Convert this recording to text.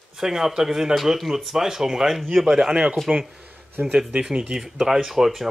Fänger habt ihr gesehen, da gehörten nur 2 Schrauben rein. Hier bei der Anhängerkupplung sind jetzt definitiv 3 Schräubchen.